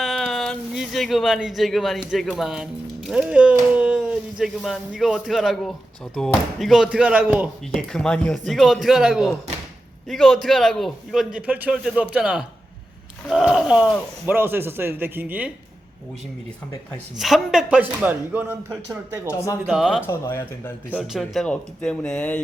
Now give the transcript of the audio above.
이제 그만, 이제 그만, 이제 그만. 이제 그만. 이거 어떡하라고? 저도 이거 어떡하라고? 이게 그만이었으면 이거 어떡하라고? 이거 어떡하라고? 이건 이제 펼쳐놓을 데도 없잖아. 아, 뭐라고 써 있었어요, 근데 긴기? 50mm 380. 380마리. 이거는 펼쳐놓을 데가 저만큼 없습니다. 펼쳐놔야 된다는 뜻인데. 펼쳐놓을 데가 없기 때문에.